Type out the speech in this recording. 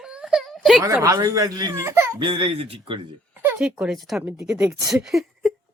ঠিক আমাদের ভালোই বাজলিনি, বেঁধে রেখেছে, ঠিক করেছে। ঠিক করেছে, ঠাম্মির দিকে দেখছে।